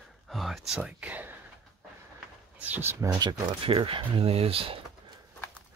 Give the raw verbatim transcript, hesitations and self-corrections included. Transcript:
Oh, it's like, it's just magical up here. It really is.